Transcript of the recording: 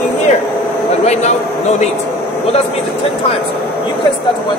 In here, but right now, no need. What does mean 10 times? You can start one.